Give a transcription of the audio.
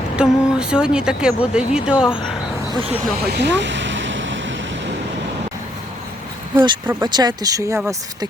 Тому сьогодні таке буде відео вихідного дня. Ви ж пробачайте, що я вас в